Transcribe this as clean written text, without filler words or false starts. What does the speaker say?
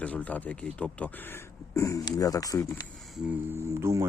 Результат який. Тобто, я так собі думаю.